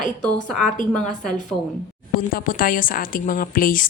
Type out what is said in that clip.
Ito sa ating mga cellphone. Punta po tayo sa ating mga Play.